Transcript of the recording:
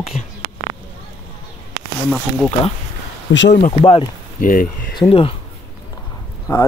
Okay. Imefunguka. Mwisho imekubali. Yeah. Si ndio?